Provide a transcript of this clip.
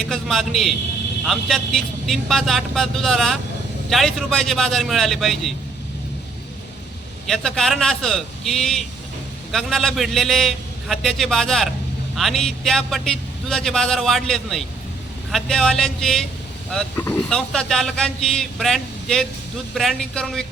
एकच मागणी आहे, आमच्या 3585 दुधाला 40 रुपयाचे बाजार मिळाले पाहिजे. याचं कारण असं की गगनाला भिडलेले खाद्याचे बाजार आणि त्या पटीत दुधाचे बाजार वाढलेच नाही. खाद्यवाल्यांचे, संस्था चालकांची ब्रँड जे दूध ब्रँडिंग करून.